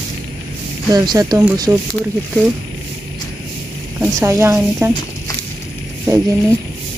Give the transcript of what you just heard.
Biar bisa tumbuh subur gitu. Kan sayang ini kan kayak gini.